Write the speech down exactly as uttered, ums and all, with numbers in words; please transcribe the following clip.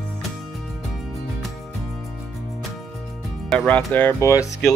That right there, boy, skillet.